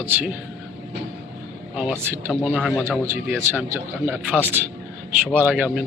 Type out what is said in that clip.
যাচ্ছি। আমার সিটটা মনে হয় মাঝামাঝি দিয়েছে। আমি যখন অ্যাট ফার্স্ট সবার আগে আমি।